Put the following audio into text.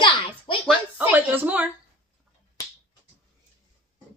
Guys, wait 1 second. Oh, wait, there's more.